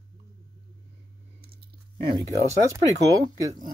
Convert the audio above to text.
There we go. So that's pretty cool.